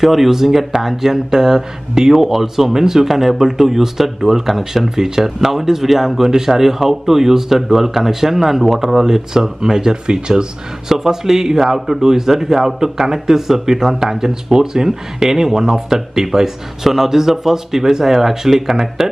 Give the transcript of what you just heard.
You are using a Tangent Duo also means you can able to use the dual connection feature. Now in this video I am going to share you how to use the dual connection and what are all its major features. So firstly you have to do is that you have to connect this pTron Tangent Sports in any one of the device. So now this is the first device I have actually connected.